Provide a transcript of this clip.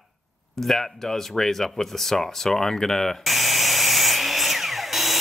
That does raise up with the saw. So I'm gonna.